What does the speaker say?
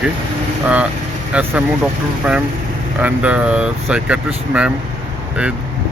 SMO doctor ma'am and psychiatrist ma'am.